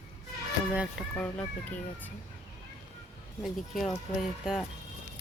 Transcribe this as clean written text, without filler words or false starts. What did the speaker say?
তবে একটা করলা পেকে গেছে। এদিকে অপরাজিতা।